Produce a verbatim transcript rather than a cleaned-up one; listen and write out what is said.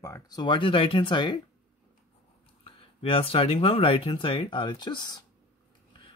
Part. So what is right hand side? We are starting from right hand side, R H S.